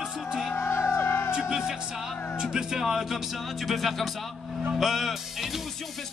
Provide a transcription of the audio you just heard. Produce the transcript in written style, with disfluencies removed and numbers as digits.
Sauter, tu peux faire ça, tu peux faire comme ça, tu peux faire comme ça. Et nous aussi on fait ce